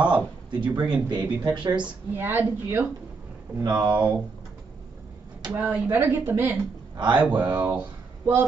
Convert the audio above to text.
Bob, did you bring in baby pictures? Yeah, did you? No. Well, you better get them in. I will. Well,